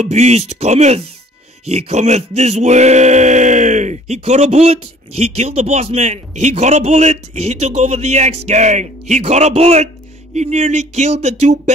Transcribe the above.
Beast cometh! He cometh this way! He caught a bullet! He killed the boss man! He caught a bullet! He took over the Axe Gang! He caught a bullet! He nearly killed the two.